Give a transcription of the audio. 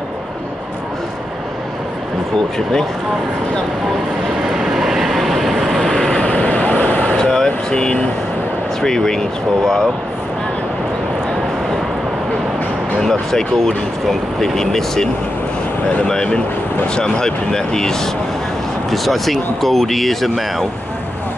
Unfortunately. So I haven't seen Three Rings for a while. And like I say, Gordon's gone completely missing at the moment. So I'm hoping that he's, because I think Goldie is a male.